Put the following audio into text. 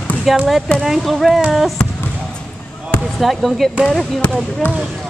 You got to let that ankle rest. It's not going to get better if you don't let it rest.